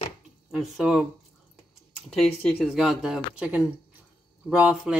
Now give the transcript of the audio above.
It's so tasty because it's got the chicken broth flavor.